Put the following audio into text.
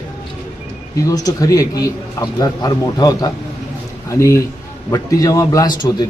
ही गोष्ट खरी आहे की अपघात फार मोठा होता आणि भट्टी जेव्हा ब्लास्ट होते.